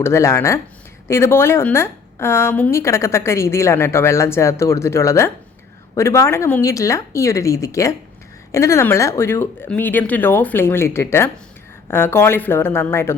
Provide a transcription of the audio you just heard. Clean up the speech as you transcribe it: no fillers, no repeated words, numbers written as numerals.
കൂടുതലാണ്. ഇതുപോലെ ഒന്ന് മുങ്ങിക്കിടക്കത്തക്ക രീതിയിലാണ് കേട്ടോ വെള്ളം ചേർത്ത് കൊടുത്തിട്ടുള്ളത്. ഒരുപാടങ്ങ് മുങ്ങിയിട്ടില്ല, ഈ ഒരു രീതിക്ക്. എന്നിട്ട് നമ്മൾ ഒരു medium to law ഫ്ലെയിമിലിട്ടിട്ട് cauliflower നന്നായിട്ടൊന്ന്